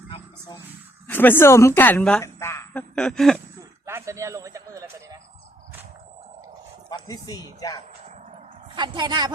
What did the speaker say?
ผสมกันปะ ร้านตัวเนี้ยลงได้จากมือแล้วตัวนี้นะ วันที่ 4 จ้ะ คันไถนา